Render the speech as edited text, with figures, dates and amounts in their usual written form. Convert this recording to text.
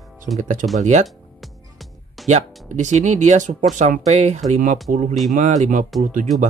Langsung kita coba lihat. Yap, di sini dia support sampai 55, 57,